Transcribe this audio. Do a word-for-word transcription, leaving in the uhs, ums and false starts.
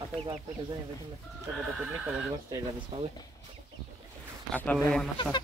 A te za przechodzenie weźmiemy do kurnika, bo zobaczcie, ile wysłały. A ta biała nasza.